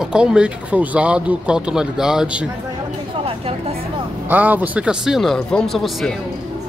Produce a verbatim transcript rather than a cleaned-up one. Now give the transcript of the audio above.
Qual o make que foi usado, qual a tonalidade? Mas aí ela tem que falar, que ela que tá assinando. Ah, você que assina? Vamos a você. Eu.